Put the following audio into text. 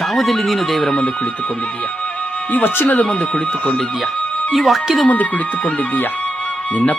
ಜಾವದಲ್ಲಿ ನೀನು ದೇವರ ಮುಂದೆ ಕುಳಿತುಕೊಂಡಿದ್ದೀಯಾ? ಈ ವಚನದ ಮುಂದೆ ಕುಳಿತುಕೊಂಡಿದ್ದೀಯಾ? ಈ ವಾಕ್ಯದ ಮುಂದೆ ಕುಳಿತುಕೊಂಡಿದ್ದೀಯಾ? ನಿನ್ನ